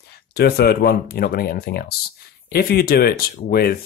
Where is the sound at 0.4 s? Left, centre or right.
Left.